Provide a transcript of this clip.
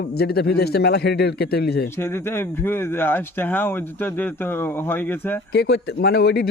যেটিতে ভিউজ আসছে মেলা, সেটি ডিলিট করতে বলেছে। সেদিতে ভিউজ আসছে, হ্যাঁ, ওই দুটো ডিলিট হয়ে গেছে। কে করতে, মানে ওইটি?